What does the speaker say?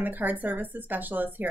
I'm the card services specialist here.